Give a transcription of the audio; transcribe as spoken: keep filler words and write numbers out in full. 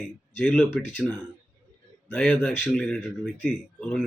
జైల్లో పెట్టించిన దయాదాక్షిణ్యం లేనటువంటి వ్యక్తి. గౌరవ.